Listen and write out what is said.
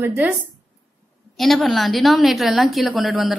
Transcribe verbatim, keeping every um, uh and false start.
With this என்ன பண்ணலாம்? Denominator எல்லாம் கீழே கொண்டுட்டு வந்துடலாம்.